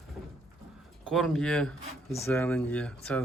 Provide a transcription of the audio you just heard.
Корм є, зелень є. Ця